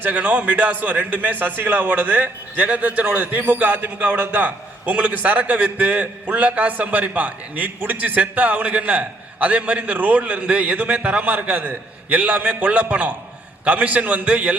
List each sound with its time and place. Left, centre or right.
0.0 s a man's voice: right